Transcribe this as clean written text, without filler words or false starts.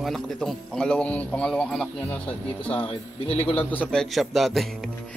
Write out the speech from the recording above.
Anak nitong pangalawang anak niya na dito sa akin. Binili ko lang to sa pet shop dati.